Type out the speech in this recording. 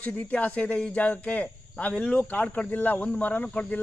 ವರ್ಷದ ಇತಿಹಾಸ ಇದೆ ಈ ಜಾಗಕ್ಕೆ. ನಾವೆಲ್ಲೂ ಕಾಡು ಕಡ್ದಿಲ್ಲ, ಒಂದು ಮರನೂ ಕಡ್ದಿಲ್ಲ.